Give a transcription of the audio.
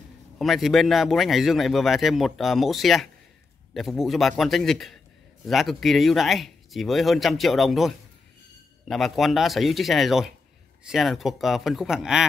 Hôm nay thì bên Buôn Bánh Hải Dương lại vừa về thêm một mẫu xe để phục vụ cho bà con tránh dịch. Giá cực kỳ là ưu đãi, chỉ với hơn 100 triệu đồng thôi là bà con đã sở hữu chiếc xe này rồi. Xe là thuộc phân khúc hạng A.